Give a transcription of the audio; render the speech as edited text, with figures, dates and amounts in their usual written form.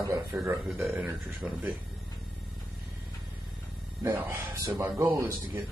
I've got to figure out who that integer is going to be. Now, so my goal is to get